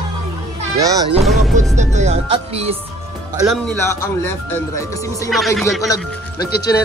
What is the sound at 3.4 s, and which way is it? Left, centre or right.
Speech, centre.